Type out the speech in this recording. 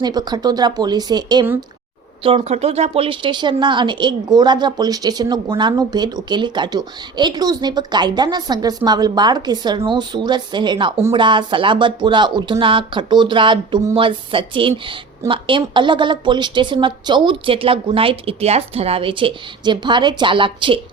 નહીં પણ ખટોદરા પોલીસે એમ ત્રણ ખટોદરા પોલીસ સ્ટેશનના અને એક ગોડાદરા પોલીસ સ્ટેશનનો ગુનાનો ભેદ ઉકેલી કાઢ્યો. એટલું જ નહીં પણ કાયદાના સંઘર્ષમાં આવેલ બાળ કિશોરનો સુરત શહેરના ઉમરા, સલાબતપુરા, ઉધના, ખટોદરા, ડુમસ, સચિન એમ અલગ અલગ પોલીસ સ્ટેશનમાં 14 જેટલા ગુનાહિત ઇતિહાસ ધરાવે છે, જે ભારે ચાલાક છે.